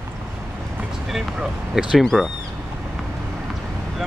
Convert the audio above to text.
Extreme Pro. Extreme Pro.